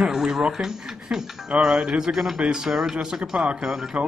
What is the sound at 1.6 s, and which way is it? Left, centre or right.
Speech, centre.